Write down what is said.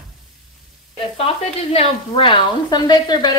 The sausage is now brown. Some bits are better